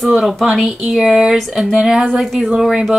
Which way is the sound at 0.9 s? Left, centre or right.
Centre.